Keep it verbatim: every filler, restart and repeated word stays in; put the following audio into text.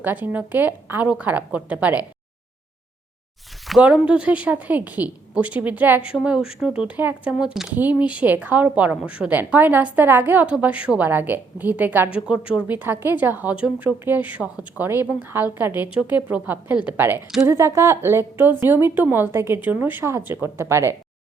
কোষ্ঠকাঠিন্যকে আরও খারাপ করতে পারে। গরম দুধের সাথে ঘি। পুষ্টিবিদরা একসময় উষ্ণ দুধে এক চামচ ঘি মিশিয়ে খাওয়ার পরামর্শ দেন, হয় নাস্তার আগে অথবা শোবার আগে। ঘিতে কার্যকর চর্বি থাকে যা হজম প্রক্রিয়া সহজ করে এবং হালকা রেচকে প্রভাব ফেলতে পারে। দুধে থাকা ল্যাকটোজ নিয়মিত মলত্যাগের জন্য সাহায্য করতে পারে।